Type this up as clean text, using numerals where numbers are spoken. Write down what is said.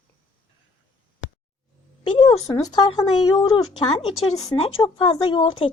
Biliyorsunuz tarhanayı yoğururken içerisine çok fazla yoğurt